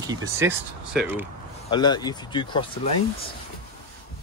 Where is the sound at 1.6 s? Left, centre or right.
Centre.